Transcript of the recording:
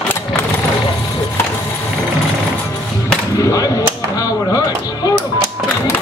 I'm Lord Howard Hughes. Who the f are you?